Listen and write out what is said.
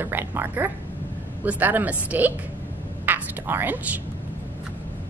The red marker. Was that a mistake? Asked Orange.